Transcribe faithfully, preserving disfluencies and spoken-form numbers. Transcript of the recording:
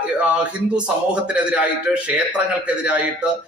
Hindu സമൂഹത്തിനെതിരായിട്ട്, ക്ഷേത്രങ്ങൾക്കെതിരായിട്ട്.